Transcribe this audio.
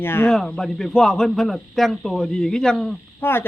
เนี่ย บัดนี้ไปพ้อเพิ่น เพิ่นน่ะแต่งตัวดีคือจั่ง พ่อจ